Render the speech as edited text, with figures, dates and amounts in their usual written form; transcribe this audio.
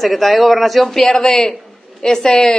Secretaría de Gobernación pierde ese